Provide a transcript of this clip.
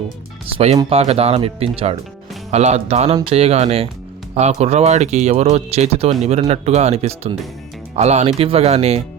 స్వయంపాక దానం ఇప్పించాడు. అలా దానం చేయగానే ఆ కుర్రవాడికి ఎవరో చేతితో నిమిరినట్టుగా అనిపిస్తుంది. అలా అనిపివ్వగానే.